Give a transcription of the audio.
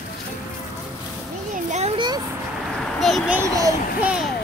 Did you notice? They made a K.